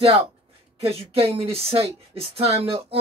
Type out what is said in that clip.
Out, cause you gave me this hate. It's time to.